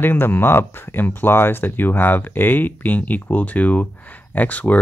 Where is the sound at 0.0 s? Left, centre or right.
Left.